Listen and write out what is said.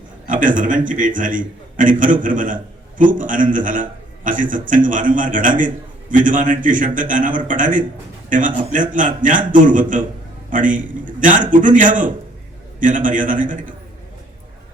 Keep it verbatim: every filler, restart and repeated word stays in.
आपल्या सर्वांची भेट झाली आणि खरोखर मला खूप आनंद झाला. असे सत्संग वारंवार घडावेत, विद्वानांचे शब्द कानावर पडावेत, तेव्हा आपल्यातला ज्ञान दूर होतं. आणि ज्ञान कुठून घ्यावं याला मर्यादा नाही बरं का.